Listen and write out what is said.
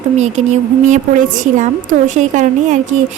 মেয়েকে নিয়ে ঘুমিয়ে পড়েছিলাম, তো সেই কারণেই আর কি।